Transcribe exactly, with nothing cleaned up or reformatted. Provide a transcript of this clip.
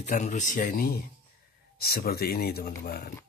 Rusia ini seperti ini teman-teman.